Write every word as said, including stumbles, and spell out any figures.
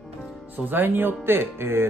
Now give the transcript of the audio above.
素材によって、えー